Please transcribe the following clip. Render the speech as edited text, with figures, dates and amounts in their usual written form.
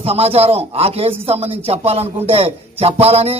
సమాచారం ఆ కేసుకు సంబంధించి చెప్పాలనుకుంటే చెప్పాలని.